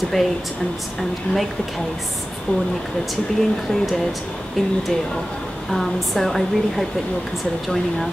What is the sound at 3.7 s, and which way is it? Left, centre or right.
Speech, centre.